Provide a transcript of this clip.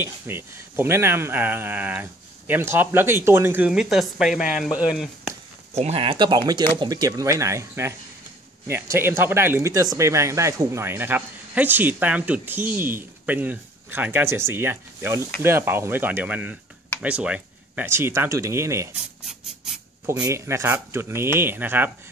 นี่ผมแนะนำM Top แล้วก็อีกตัวหนึ่งคือ Mr. Sprayman บังเอิญ ผมหากระป๋องไม่เจอว่าผมไปเก็บมันไว้ไหนนะ เนี่ยใช้ M Top ก็ได้หรือ Mr. Sprayman ได้ถูกหน่อยนะครับ ให้ฉีดตามจุดที่เป็นผ่านการเสียดสีอ่ะเดี๋ยวเลื่อนกระเป๋าผมไว้ก่อนเดี๋ยวมันไม่สวยนะฉีดตามจุดอย่างนี้นี่ พวกนี้นะครับ จุดนี้นะครับ